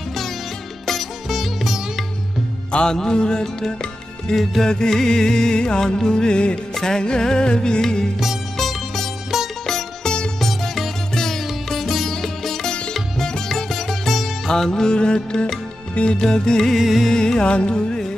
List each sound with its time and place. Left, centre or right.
0.8 s sitar: centre
2.7 s music: centre
6.7 s music: centre
8.5 s music: centre
9.3 s music: centre
9.7 s music: centre
12.1 s sitar: centre
12.6 s sitar: left
12.9 s sitar: centre
14.5 s music: centre
15.9 s music: left
16.2 s music: centre
16.7 s music: centre
17.1 s music: centre